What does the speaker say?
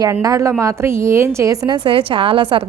ఎండాడలో మాత్రం ఏం చేసినా సరే చాలా సరదా.